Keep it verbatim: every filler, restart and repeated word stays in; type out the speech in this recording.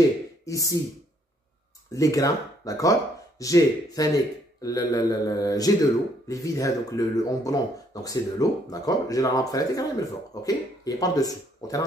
Ici les grains, d'accord? J'ai ثاني j'ai de l'eau, les vides هذوك le, le en blanc, donc c'est de l'eau, d'accord? J'ai la nappe phréatique راهي من الفوق, ok? Et par dessus, au terrain.